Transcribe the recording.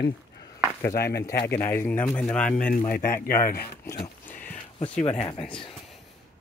Because I'm antagonizing them and I'm in my backyard. So we'll see what happens.